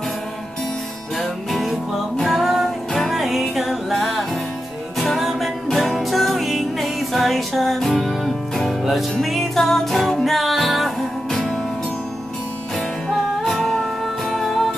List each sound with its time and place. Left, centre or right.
1.1 s music: centre
12.7 s music: centre